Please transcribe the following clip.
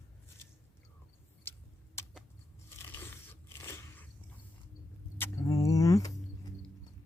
อืม